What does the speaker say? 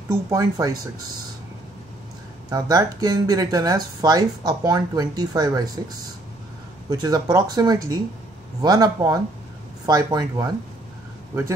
2.56. Now that can be written as 5 upon 25 by 6, which is approximately 1 upon 5.1, which is